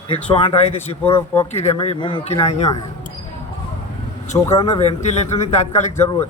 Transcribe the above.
108 આવી હતી, સિપોરો પોકી દે, અમે એમાં મૂકીને અહીંયા આવ્યા. છોકરાને વેન્ટિલેટરની તાત્કાલિક જરૂર હતી.